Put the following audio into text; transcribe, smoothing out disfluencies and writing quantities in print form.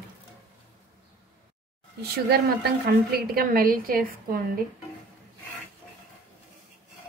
ఈ షుగర్ మొత్తం కంప్లీట్గా మెల్ట్ చేసుకోండి.